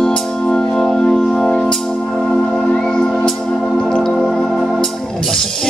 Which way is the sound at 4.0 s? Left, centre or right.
Centre.